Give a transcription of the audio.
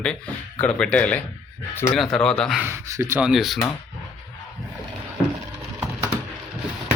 అంటే ఇక్కడ పెట్టేయాలి. చూడిన తర్వాత స్విచ్ ఆన్ చేస్తున్నా.